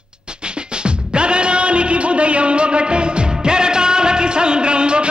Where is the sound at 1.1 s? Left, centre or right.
Right.